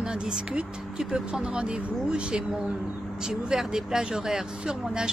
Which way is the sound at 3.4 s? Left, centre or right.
Centre.